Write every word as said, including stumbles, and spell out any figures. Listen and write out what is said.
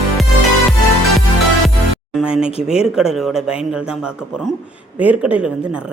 நம்ம இன்றைக்கி வேர்க்கடலையோட பயன்கள் தான் பார்க்க போகிறோம். வேர்க்கடலை வந்து நிறைய.